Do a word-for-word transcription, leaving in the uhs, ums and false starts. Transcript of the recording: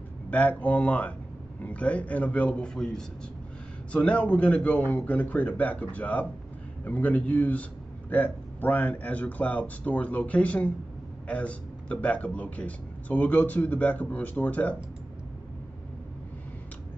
Back online, okay, and available for usage. So now we're gonna go and we're gonna create a backup job, and we're gonna use that Brian Azure Cloud Storage location as the backup location. So we'll go to the Backup and Restore tab.